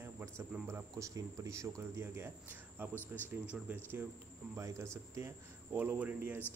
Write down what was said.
WhatsApp number आपको screen पर ही show कर दिया गया है, आप उस पर स्क्रीनशॉट भेज के बाय कर सकते हैं। ऑल ओवर इंडिया इसकी।